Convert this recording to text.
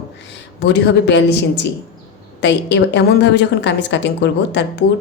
Body হবে 42 ইঞ্চি। তাই এমনভাবে যখন কামিজ কাটিং করব তার পুর।